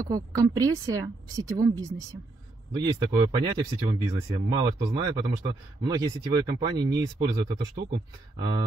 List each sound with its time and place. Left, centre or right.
0.0 s speech: centre
7.6 s speech: right
8.4 s speech: centre